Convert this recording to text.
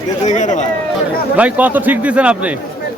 ভাই কত ঠিক দিয়েছেন আপনি?